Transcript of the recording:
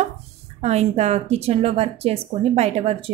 ఇంకా కిచెన్లో వర్క్ చేసుకొని బయట వర్క్.